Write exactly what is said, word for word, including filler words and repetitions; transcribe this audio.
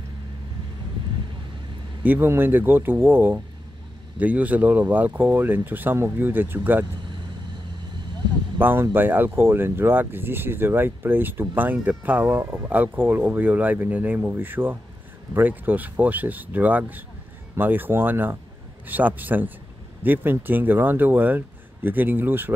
Even when they go to war, they use a lot of alcohol, and to some of you that you got bound by alcohol and drugs, this is the right place to bind the power of alcohol over your life in the name of Yeshua. Break those forces, drugs, marijuana, substance, different things around the world. You're getting loose.